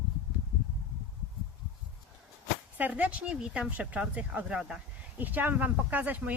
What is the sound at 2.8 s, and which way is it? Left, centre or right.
Speech, centre.